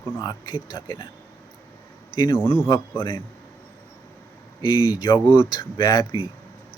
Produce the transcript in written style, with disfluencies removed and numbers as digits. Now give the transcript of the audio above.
কোনো আক্ষেপ থাকে না। তিনি অনুভব করেন এই জগৎ ব্যাপী।